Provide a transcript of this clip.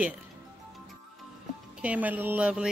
It. Okay, my little lovely.